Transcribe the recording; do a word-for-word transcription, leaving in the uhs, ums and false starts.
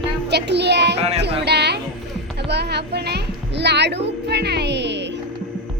चकली आहे, चिवडा आहे, हा बघ, हा पण आहे, लाडू पण आहे.